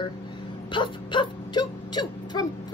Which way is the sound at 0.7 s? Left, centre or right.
Left.